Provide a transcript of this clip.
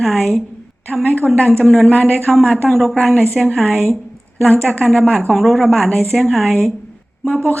ไฮ้ทำให้คนดังจำนวนมากได้เข้ามาตั้งรกรากในเซี่ยงไฮ้หลังจากการระบาดของโรคระบาดในเซี่ยงไฮ้ เมื่อพวก